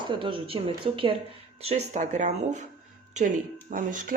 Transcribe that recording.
To dorzucimy cukier 300 gramów, czyli mamy szklankę.